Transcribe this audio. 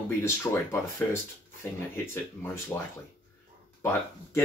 Be destroyed by the first thing that hits it, most likely. But get